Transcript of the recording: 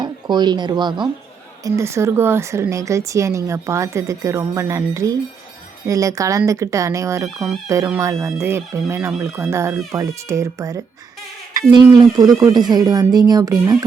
கோயில் நிர்வாகம். இந்த சொர்க்கவாசல் நிகழ்ச்சியை நீங்கள் பார்த்ததுக்கு ரொம்ப நன்றி. இதில் கலந்துக்கிட்ட அனைவருக்கும் பெருமாள் வந்து எப்பயுமே நம்மளுக்கு வந்து அருள் பாலிச்சிட்டே இருப்பார். நீங்களும் புதுக்கோட்டை சைடு வந்தீங்க அப்படின்னா.